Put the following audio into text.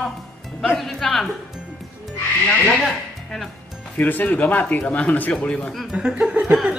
Baru cuci tangan. Enak nggak? Enak. Virusnya juga mati sama nasi kebuli mah.